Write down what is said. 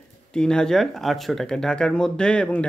3800 টাকা। ঢাকার মধ্যে এবং